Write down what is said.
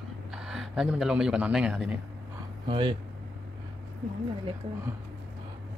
แล้วนี่มันจะลงมาอยู่กับนอนได้ไงอะทีนี้ เฮ้ย น้องใหญ่เหลือเกิน